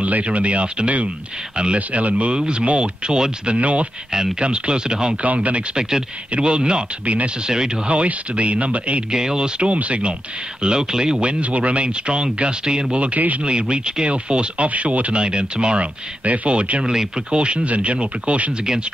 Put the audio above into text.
Later in the afternoon. Unless Ellen moves more towards the north and comes closer to Hong Kong than expected, it will not be necessary to hoist the number 8 gale or storm signal. Locally, winds will remain strong, gusty, and will occasionally reach gale force offshore tonight and tomorrow. Therefore, generally precautions and general precautions against